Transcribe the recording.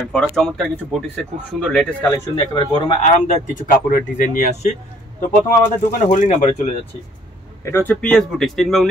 করা চমৎকার কিছু বুটিক্সের খুব সুন্দর লেটেস্ট কালেকশন, একেবারে গরমে আরামদায়ক কিছু কাপড়ের ডিজাইন নিয়ে আসছি। তো প্রথমে আমাদের দোকানে হোল্ডিং নাম্বারে চলে যাচ্ছি। এটা হচ্ছে PS boutiques, 3/19।